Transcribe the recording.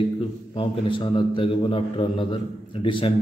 पाँव के निशान आते गए, one after another descending.